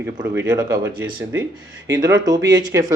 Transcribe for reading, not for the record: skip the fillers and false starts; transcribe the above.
ఇప్పుడు వీడియోలో కవర్ చేసింది. ఇందులో 2 BHK.